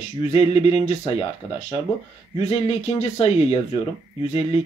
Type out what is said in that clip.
151. sayı arkadaşlar bu. 152. sayıyı yazıyorum. 152.